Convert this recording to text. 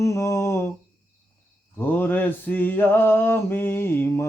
করেছি আমি।